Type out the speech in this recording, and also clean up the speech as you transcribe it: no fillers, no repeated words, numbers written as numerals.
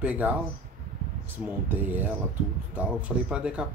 Pegá-la, desmontei ela, tudo tal. Eu falei para decapar.